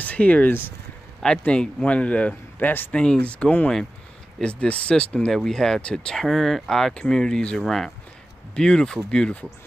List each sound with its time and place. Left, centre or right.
0.0 s speech: left
1.2 s speech: centre; by 2.9 s left
2.9 s speech: centre
6.1 s speech: centre